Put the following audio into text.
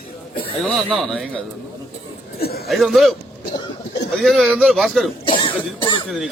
500 అన్నావా? ఏం కాదు. 500, 15,500 భాస్కర్. ఇక్కడ తిరుక్కొని వచ్చింది నీకు.